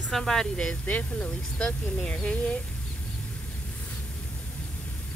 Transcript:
Somebody that's definitely stuck in their head.